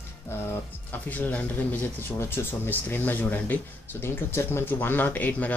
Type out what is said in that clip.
Official render image అయితే చూడొచ్చు. So మీ screen మీద చూడండి. సో దీంట్లో వచ్చేసరికి మనకి 108 మెగా.